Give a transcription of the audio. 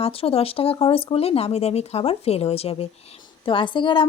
মাত্র 10 টাকা খরচ করলে নামি দামি খাবার ফেল হয়ে যাবে। তো আজকের।